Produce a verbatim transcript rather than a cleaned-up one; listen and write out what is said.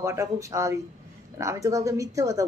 হওয়াটা খুব স্বাভাবিক, কারণ আমি তো কাউকে মিথ্যে কথা।